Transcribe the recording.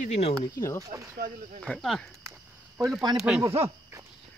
नहुने किन हो? पहिलो पानी पर्नुपर्छ।